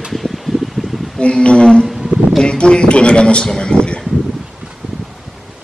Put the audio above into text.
Un punto nella nostra memoria.